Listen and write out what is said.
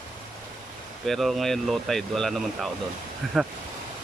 Pero ngayon low tide, wala naman tao doon.